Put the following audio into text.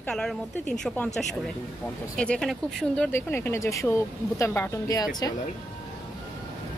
কালারের মধ্যে 350 করে। এই যে এখানে খুব সুন্দর দেখুন, এখানে যে শো বুতাম বাটন দেওয়া আছে। কালার।